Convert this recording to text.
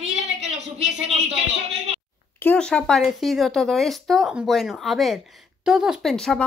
Vida de que lo supiésemos todos. ¿Qué os ha parecido todo esto? Bueno, a ver, todos pensábamos.